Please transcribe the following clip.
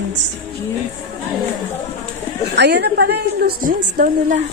Jeans. Ayan na pala yung loose jeans daw nila.